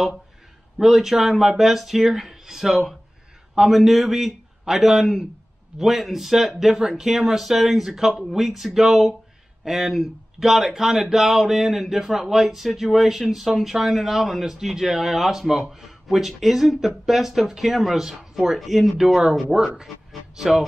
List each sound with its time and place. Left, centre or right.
0.7 s speech: centre